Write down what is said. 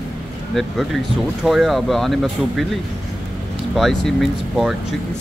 Nicht wirklich so teuer, aber auch nicht mehr so billig. Spicy Minced Pork Chicken.